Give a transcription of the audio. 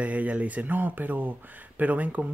Ella le dice, no, pero ven conmigo.